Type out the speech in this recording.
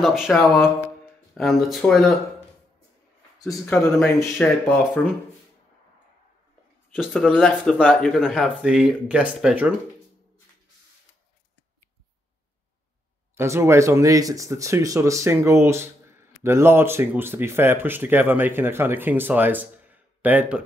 Up shower and the toilet. So this is kind of the main shared bathroom. Just to the left of that, you're going to have the guest bedroom. As always on these, it's the two sort of singles, the large singles to be fair, pushed together, making a kind of king size bed, but